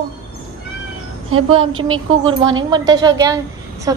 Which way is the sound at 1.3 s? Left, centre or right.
Right.